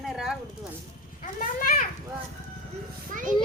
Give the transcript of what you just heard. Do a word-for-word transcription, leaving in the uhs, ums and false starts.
రాకూడదు అని.